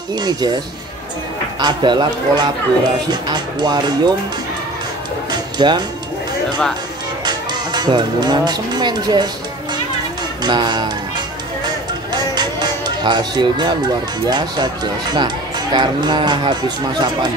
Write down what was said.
Ini, Jess, adalah kolaborasi akuarium dan bangunan semen, Jess. Nah, hasilnya luar biasa, Jess. Nah, karena habis masa pandemi.